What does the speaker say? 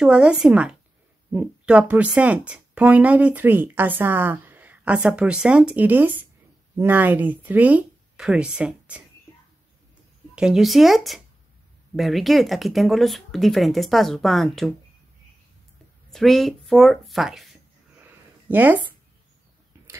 To a decimal, to a percent, 0.93 as a percent, it is 93%. Can you see it? Very good. Aquí tengo los diferentes pasos. 1, 2, 3, 4, 5. Yes?